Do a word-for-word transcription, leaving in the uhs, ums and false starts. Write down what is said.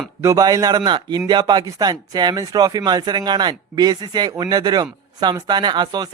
ദുബായിൽ നടന്ന India Pakistan champions trophy മത്സരം കാണാൻ B C C I ഉന്നതരും സംസ്ഥാന അസോസിയേഷൻ.